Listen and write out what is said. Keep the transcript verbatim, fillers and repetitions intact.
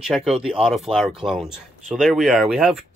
Check out the autoflower clones. So there we are. We have